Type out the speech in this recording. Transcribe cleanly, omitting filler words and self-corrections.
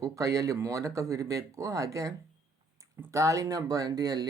ಕೈಯಲ್ಲಿ ಮೋದಕವಿರಬೇಕು, ಹಾಗೆ ಕಾಲಿನ ಬದಿಯಲ್ಲಿ.